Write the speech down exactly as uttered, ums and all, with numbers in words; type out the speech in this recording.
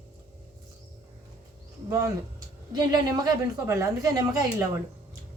బాగుంది. దీంట్లో నిమ్మకాయ పిండుకోబడాలి, అందుకే నిమ్మకాయ ఇలా వాళ్ళు.